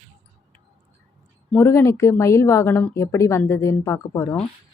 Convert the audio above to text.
முருகனுக்கு மயில் வாகனம் எப்படி வந்ததுன்னு பார்க்க போகிறோம்.